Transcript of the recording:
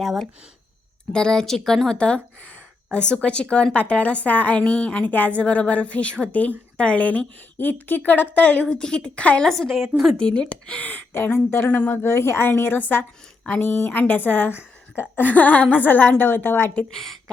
तर चिकन होतं, सुकं चिकन, पातळा रस्सा आणि आणि त्याचबरोबर फिश होती तळलेली. इतकी कडक तळली होती की ती खायलासुद्धा येत नव्हती नीट. त्यानंतर मग हे अळणी रस्सा आणि अंड्याचा मसाला अंडा होता वाटीत.